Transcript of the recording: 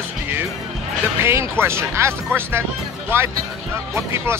With you, the pain question. Ask the question that what people are.